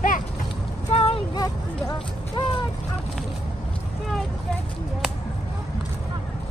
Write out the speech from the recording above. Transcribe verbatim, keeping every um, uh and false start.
Back.